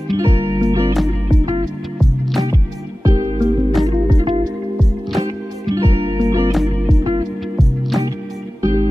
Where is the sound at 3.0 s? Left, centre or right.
Centre.